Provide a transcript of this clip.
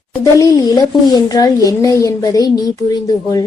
முதலில் இழப்பு என்றால் என்ன என்பதை நீ புரிந்துகொள்.